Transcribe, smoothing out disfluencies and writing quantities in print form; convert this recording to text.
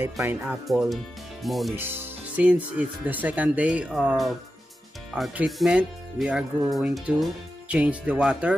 Pineapple mollies. Since it's the second day of our treatment, we are going to change the water.